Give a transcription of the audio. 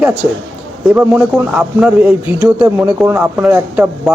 আছে। এবার মনে করুন আপনার এই ভিডিওতে মনে করুন আপনার একটা।